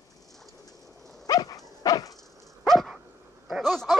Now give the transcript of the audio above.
Los, auf!